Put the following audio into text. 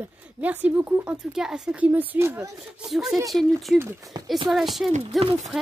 Merci beaucoup en tout cas à ceux qui me suivent sur cette chaîne YouTube et sur la chaîne de mon frère.